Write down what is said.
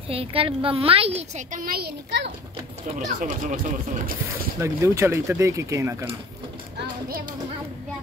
سایکل به ما یې، سایکل ما یې نکلو. صبر صبر صبر صبر صبر. لږ دې وچلوي، ته دې کې کښېنه که نه. او دې به ما بیا.